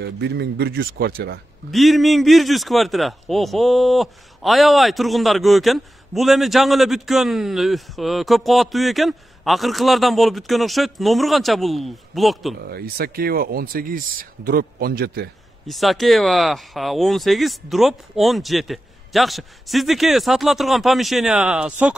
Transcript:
1100 квартира. 1100 квартира. Охо, аябай тургундар көп экен. Бул эми жаңы эле бүткөн көп кабаттуу үй экен. Акыркылардан болуп бүткөн окшойт. Номуру канча бул блоктун? Исакеева 18/17. Исакеева 18/17. Жакшы. Сиздики сатыла турган помещение.